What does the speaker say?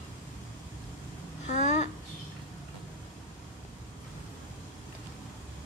H.